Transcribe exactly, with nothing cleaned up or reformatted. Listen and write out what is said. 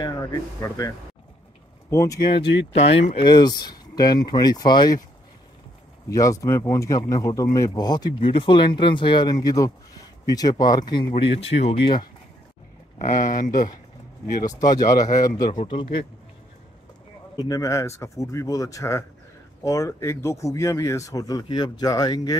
आगे बढ़ते हैं। पहुंच गए हैं जी, time is ten twenty five. Yazd में पहुंच गए अपने होटल में। बहुत ही ब्यूटीफुल एंट्रेंस है यार इनकी, तो पीछे पार्किंग बड़ी अच्छी हो गई है। एंड ये रास्ता जा रहा है अंदर होटल के। सुनने में आया इसका फूड भी बहुत अच्छा है और एक दो खूबियां भी है इस होटल की। अब जाएंगे।